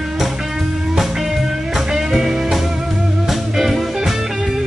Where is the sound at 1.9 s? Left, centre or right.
Centre.